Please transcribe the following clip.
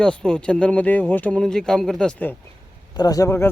असतो चंदनमध्ये होस्ट म्हणून जे काम करत असतं, तर अशा प्रकारचं.